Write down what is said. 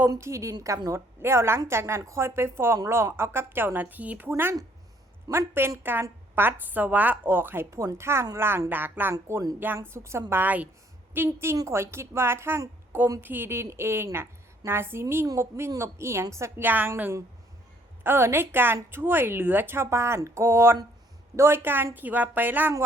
รมที่ดินกำหนด แล้วหลังจากนั้นค่อยไปฟ้องร้องเอากับเจ้าหน้าที่ผู้นั้น มันเป็นการปัสสาวะออกให้พ้นทาง ล้างดากล้างก้นอย่างสุขสำบาย จริงๆ ข้อยคิดว่าทางกรมที่ดินเองน่ะ น่าสิมีงบอีหยังสักอย่างหนึ่งในการช่วยเหลือชาวบ้านก่อน โดยการที่ว่าไปรัง